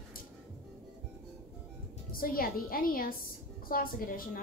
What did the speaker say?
So yeah, the NES Classic Edition.